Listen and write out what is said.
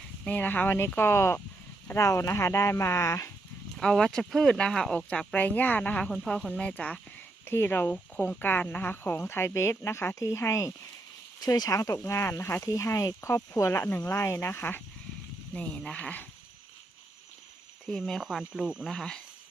นี่นะคะ วันนี้ก็ เรานะคะได้มา เอาวัชพืชนะคะ ออกจากแปลงหญ้านะคะ คุณพ่อคุณแม่จ๋าที่เราโครงการนะคะของไทยเบฟนะคะ ที่ให้ ช่วยช้างตกงานนะคะ ที่ให้ครอบครัวละ1 ไร่นะคะ นี่นะคะ ที่แม่ควานปลูกนะคะ